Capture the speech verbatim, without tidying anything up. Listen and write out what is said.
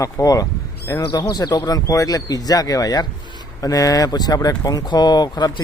ખોળ, એનું તો શું છે, ટોપરાનો ખોળ એટલે પીઝા કહેવાય યાર. અને પછી આપણે એક પંખો ખરાબ થઈ.